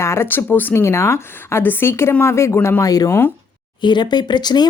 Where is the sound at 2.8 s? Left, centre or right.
Left.